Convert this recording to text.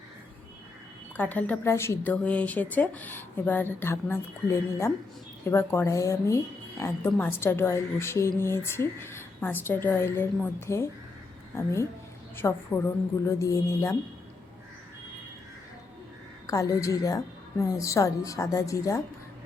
কাঁঠালটা প্রায় সিদ্ধ হয়ে এসেছে। এবার ঢাকনা খুলে নিলাম। এবার কড়াইয়ে আমি একদম মাস্টার্ড অয়েল বসিয়ে নিয়েছি। মাস্টার্ড অয়েলের মধ্যে আমি সব ফোড়নগুলো দিয়ে নিলাম। কালো জিরা, সরি সাদা জিরা।